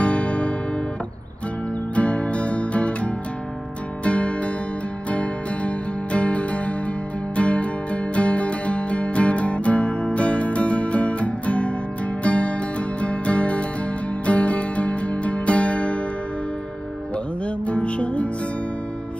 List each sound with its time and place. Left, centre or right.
0.0 s music: left
2.0 s music: left
17.6 s music: left